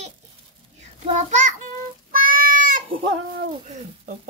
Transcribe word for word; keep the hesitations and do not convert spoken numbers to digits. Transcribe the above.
Bapak empat. Wow.